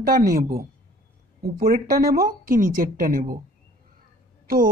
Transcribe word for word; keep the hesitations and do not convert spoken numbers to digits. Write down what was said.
নেব, উপরেরটা নেব কি নিচেরটা নেব। তো।